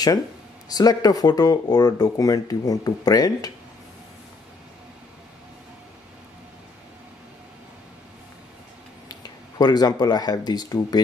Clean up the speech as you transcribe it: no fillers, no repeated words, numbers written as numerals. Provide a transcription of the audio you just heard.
Select a photo or a document you want to print. For example, I have these two pages.